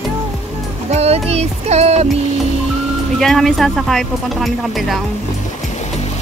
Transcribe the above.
Boat is coming. Diyan kami sasakay. Pupunta kami sa kabilang.